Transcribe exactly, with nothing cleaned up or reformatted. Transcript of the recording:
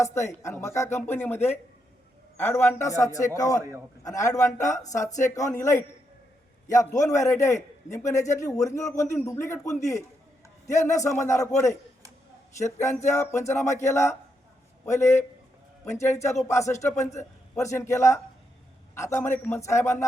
जास्त आहे आणि मका कंपनीमध्ये ॲडवांटा सातशे एकावन्न आणि ॲडवांटा सातशे एकावन्न इलाईट या दोन व्हरायटी आहेत. नेमकं याच्यातली ओरिजिनल कोणती, डुप्लिकेट कोणती आहे ते न समजणारा कोड आहे. शेतकऱ्यांचा पंचनामा केला, पहिले पंचेचाळीसचा तो पासष्ट पंच पर्सेंट केला. आता म्हणे म- साहेबांना.